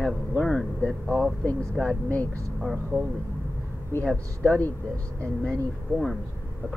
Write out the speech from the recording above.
Have learned that all things God makes are holy. We have studied this in many forms.